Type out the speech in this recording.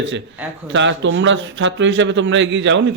তা তোমরা ছাত্র হিসাবে তোমরা এগিয়ে যাওনি?